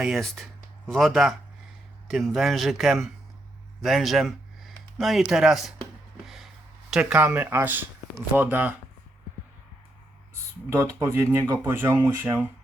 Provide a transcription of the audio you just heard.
Jest woda tym wężem. No i teraz czekamy, aż woda do odpowiedniego poziomu się.